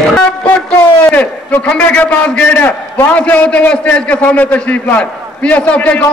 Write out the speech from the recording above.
जो खंबे के पास गेट है वहां से होते हुए स्टेज के सामने तशरीफ लाए। PSF के।